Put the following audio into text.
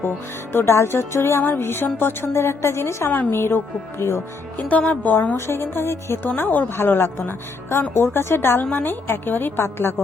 তো ডাল চচ্চড়ি আমার ভীষণ পছন্দের একটা জিনিস, আমার মেয়েরও খুব প্রিয়। কিন্তু আমার বরমশাই কিন্তু আগে খেত না, ওর ভালো লাগতো না, কারণ ওর কাছে ডাল মানে একেবারেই পাতলা।